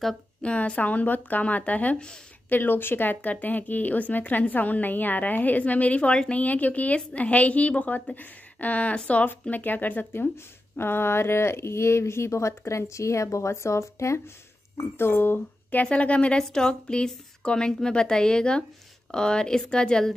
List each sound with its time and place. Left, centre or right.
0.4 s a woman's voice: left
2.5 s speech: left
3.2 s a woman's voice: left
9.5 s a woman's voice: left
10.3 s speech: left
15.0 s speech: left
15.7 s a woman's voice: left